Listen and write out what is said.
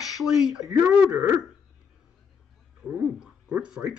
Ashley Yoder. Ooh, good fight.